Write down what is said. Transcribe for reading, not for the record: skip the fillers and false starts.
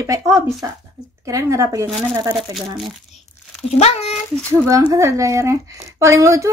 Oh bisa. Kirain nggak ada pegangannya, ternyata ada pegangannya. Lucu banget. Lucu banget dryernya. Paling lucu.